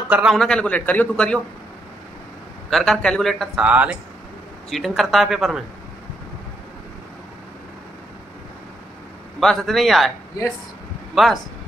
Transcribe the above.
कर रहा हूँ ना कैलकुलेट, करियो तू करियो, कर कर कैलकुलेट कर, साले चीटिंग करता है पेपर में। बस इतने ही आए। यस। बस।